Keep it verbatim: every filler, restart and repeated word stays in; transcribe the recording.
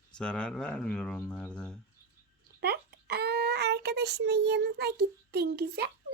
Zarar vermiyor onlar da. Bak, aa, arkadaşının yanına gittin. Güzel.